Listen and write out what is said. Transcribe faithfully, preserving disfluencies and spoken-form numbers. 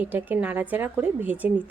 এটাকে নাড়াচাড়া করে ভেজে নিতে।